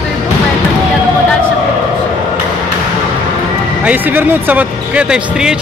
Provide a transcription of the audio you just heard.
Игру, поэтому я думаю, дальше будет лучше. А если вернуться вот к этой встрече,